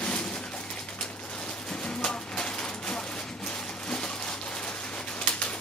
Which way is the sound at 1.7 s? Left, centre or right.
Centre.